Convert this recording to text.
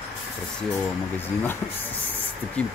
Красивого магазина с таким.